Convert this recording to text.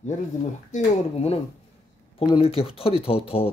예를 들면 확대경으로 보면 이렇게 털이 더.